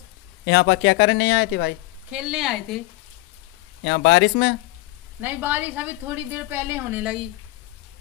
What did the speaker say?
यहाँ पर क्या करने आए थे भाई? खेलने आए थे। यहाँ बारिश में? नहीं, बारिश अभी थोड़ी देर पहले होने लगी।